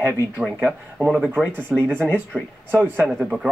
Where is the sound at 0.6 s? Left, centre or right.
Centre.